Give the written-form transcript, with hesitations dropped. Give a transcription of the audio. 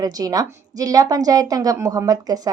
റജീന, ജില്ലാ പഞ്ചായത്ത് അംഗം മുഹമ്മദ്.